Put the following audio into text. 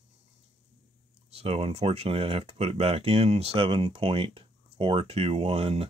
So unfortunately I have to put it back in, 7.421.